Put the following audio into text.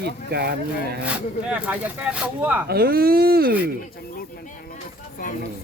กันนะฮะ แก้ไขอย่าแก้ตัว เออ ชำรุดมันพังเราก็ซ่อม